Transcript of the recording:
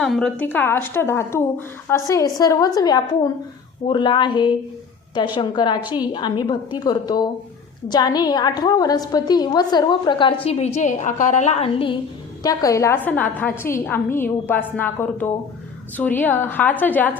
मृत्तिका, अष्टधातू असे सर्वच व्यापून उरला आहे, त्या शंकराची आम्ही भक्ती करतो. ज्याने 18 वनस्पती व सर्व प्रकारची बीजे आकाराला आणली, त्या कैलासनाथाची आम्ही उपासना करतो. सूर्य हाच ज्याचा.